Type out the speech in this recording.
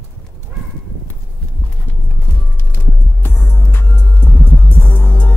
(no speech)